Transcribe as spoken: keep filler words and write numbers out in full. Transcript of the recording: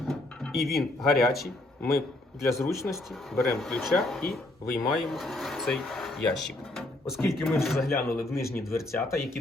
І він гарячий. Ми для зручності беремо ключа і виймаємо цей ящик. Оскільки ми вже заглянули в нижні дверцята, які